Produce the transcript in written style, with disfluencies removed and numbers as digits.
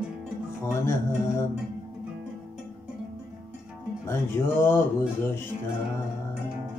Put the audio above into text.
خانه هم من جا گذاشتم.